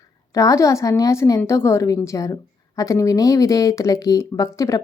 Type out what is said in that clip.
రాజు ఆ సన్యాసిని ఎంతో గౌరవించారు. అతని వినయ విధేయతలకి, భక్తి.